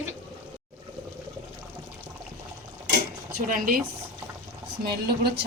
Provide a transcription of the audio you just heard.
చూడండి, స్మెల్ కూడా.